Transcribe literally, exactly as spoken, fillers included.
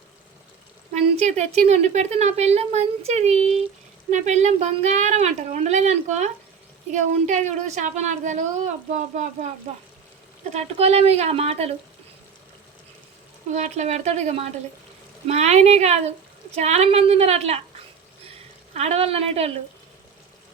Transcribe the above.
మంచిగా తెచ్చింది వండి పెడితే నా పెళ్ళం మంచిది, నా పెళ్ళం బంగారం అంటారు. వండలేదనుకో ఇక ఉంటే చూడు శాపనార్థాలు, అబ్బా అబ్బా అబ్బా అబ్బా, ఇక తట్టుకోలేము ఇక ఆ మాటలు. ఇక అట్లా పెడతాడు ఇక మాటలు. మా ఆయనే కాదు, చాలా మంది ఉన్నారు అట్లా ఆడవాళ్ళు అనేటోళ్ళు.